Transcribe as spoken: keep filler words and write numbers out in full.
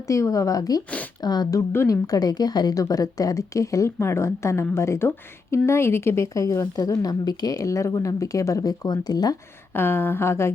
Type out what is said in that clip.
ವಾಗಿ ದುಡ್ಡು ನಿಮ್ಮ ಕಡೆಗೆ ಹರಿದು ಬರುತ್ತೆ. ಅದಕ್ಕೆ ಹೆಲ್ಪ್ ಮಾಡುವಂಥ ನಂಬರ್ ಇದು. ಇನ್ನು ಇದಕ್ಕೆ ಬೇಕಾಗಿರುವಂಥದ್ದು ನಂಬಿಕೆ. ಎಲ್ಲರಿಗೂ ನಂಬಿಕೆ ಬರಬೇಕು ಅಂತಿಲ್ಲ. ಹಾಗಾಗಿ.